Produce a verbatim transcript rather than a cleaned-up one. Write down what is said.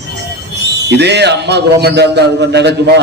இதே அம்மா கவர்மெண்டா இருந்தா அது மாதிரி நடக்குமா?